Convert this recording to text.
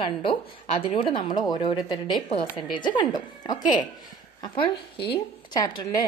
കണ്ടു, അതിലൂടെ നമ്മൾ ഓരോരുത്തരുടെയും പെർസെൻറ്റേജ് കണ്ടു. ഓക്കെ, അപ്പോൾ ഈ ചാപ്റ്ററിലെ